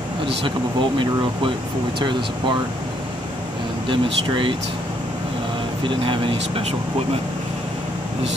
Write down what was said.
I'll just hook up a voltmeter real quick before we tear this apart and demonstrate if you didn't have any special equipment. This